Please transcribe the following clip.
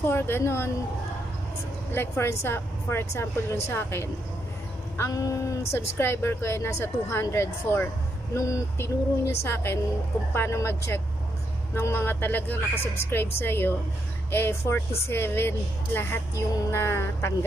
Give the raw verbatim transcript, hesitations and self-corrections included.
Four, ganon. Like for, for example, yun sa akin, ang subscriber ko ay nasa two hundred four. Nung tinuro niya sa akin kung paano mag-check ng mga talagang nakasubscribe sa'yo, eh forty-seven lahat yung natanggal.